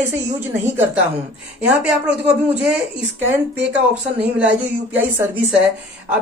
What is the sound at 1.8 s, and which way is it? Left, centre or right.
Speech, centre.